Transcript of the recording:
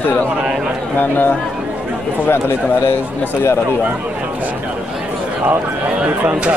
Tiden. Nej, nej. Men du får vänta lite med det, de är så jävla dyra. Ja, det är fantastiskt.